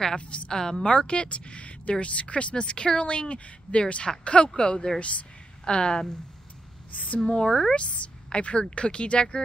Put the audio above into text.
Crafts Market. There's Christmas caroling, there's hot cocoa, there's s'mores. I've heard cookie.